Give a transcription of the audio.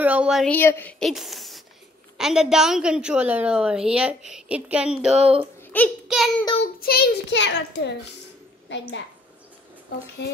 Over here, it's and the down controller over here. It can do change characters like that. Okay.